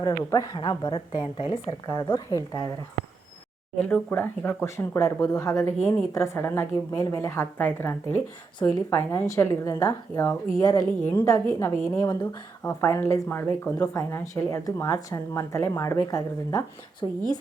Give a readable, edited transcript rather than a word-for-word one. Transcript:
ರೂಪಾಯಿ ಹಣ ಬರುತ್ತೆ ಅಂತ ಹೇಳಿ ಸರ್ಕಾರದವ್ರು ಹೇಳ್ತಾ ಇದ್ದಾರೆ. ಎಲ್ಲರೂ ಕೂಡ ಈಗ ಕ್ವಶನ್ ಕೂಡ ಇರ್ಬೋದು, ಹಾಗಾದರೆ ಏನು ಈ ಥರ ಸಡನ್ನಾಗಿ ಮೇಲೆ ಮೇಲೆ ಹಾಕ್ತಾ ಇದ್ದಾರೆ ಅಂತೇಳಿ. ಸೊ ಇಲ್ಲಿ ಫೈನಾನ್ಷಿಯಲ್ ಇರೋದ್ರಿಂದ ಇಯರಲ್ಲಿ ಎಂಡಾಗಿ ನಾವು ಏನೇ ಒಂದು ಫೈನಲೈಸ್ ಮಾಡಬೇಕು ಅಂದರೂ ಫೈನಾನ್ಷಿಯಲಿ ಅದು ಮಾರ್ಚ್ ಮಂತಲ್ಲೇ ಮಾಡಬೇಕಾಗಿರೋದ್ರಿಂದ, ಸೊ ಈ.